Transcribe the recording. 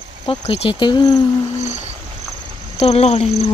Pob kws ces twb tuaj loj li no.